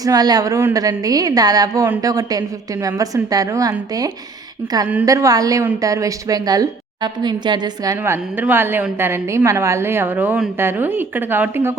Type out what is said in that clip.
వాళ్ళు ఎవరు ఉండరండి. దాదాపు ఉంటే ఒక 10-15 మెంబర్స్ ఉంటారు అంతే. ఇంకా అందరు వాళ్ళే ఉంటారు. వెస్ట్ బెంగాల్ దాదాపుగా ఇన్ఛార్జెస్ కానీ అందరూ వాళ్ళే ఉంటారండి. మన వాళ్ళు ఎవరో ఉంటారు ఇక్కడ కాబట్టి ఇంకా.